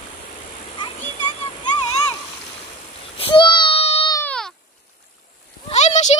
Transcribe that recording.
¡Fua! ¡Ay,